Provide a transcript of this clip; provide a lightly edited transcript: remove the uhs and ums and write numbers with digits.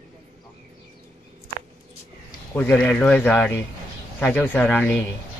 ကိုယ်စားလှယ်လွှဲစာတွေစာချုပ်စာတမ်းလေးတွေ။